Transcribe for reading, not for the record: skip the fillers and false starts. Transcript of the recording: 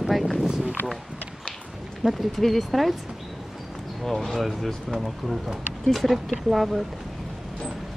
Байк. Светло. Смотри, тебе здесь нравится? Вау, да, здесь прямо круто. Здесь рыбки плавают.